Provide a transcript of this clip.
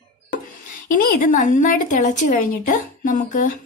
ഇനി ഇത് നന്നായിട്ട് തിളച്ച് കഴിഞ്ഞിട്ട് നമുക്ക്